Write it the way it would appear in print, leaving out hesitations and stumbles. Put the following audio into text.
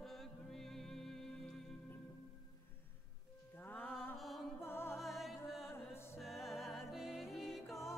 Green. Down by the sandy.